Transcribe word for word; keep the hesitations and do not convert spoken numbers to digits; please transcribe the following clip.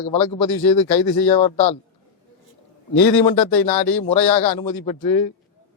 வழக்கு பதிவு செய்து கைது செய்யப்பட்டால் நீதிமன்றத்தை நாடி முறையாக அனுமதி பெற்று.